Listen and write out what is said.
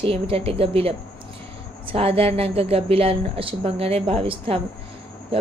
ఏమిటంటే గబ్బిలం. సాధారణంగా గబ్బిలాలను అశుభంగానే భావిస్తాము.